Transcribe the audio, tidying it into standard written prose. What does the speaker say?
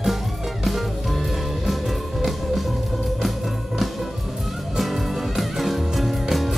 (no speech)